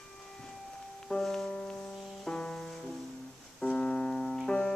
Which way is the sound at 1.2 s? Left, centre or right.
Centre.